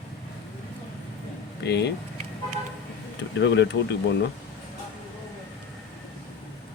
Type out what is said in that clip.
ပြီးရင်ဒီဘက်ကလည်းထိုးတူပေါ့နော်။